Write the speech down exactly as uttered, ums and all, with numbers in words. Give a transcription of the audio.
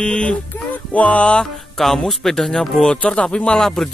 Wah, kamu sepedanya bocor tapi malah berjalan.